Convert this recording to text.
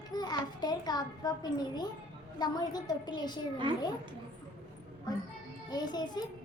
After కాపా పిన్నిది తమ్ముడికి తొట్టిలు వేసేది ఉండే, వేసేసి.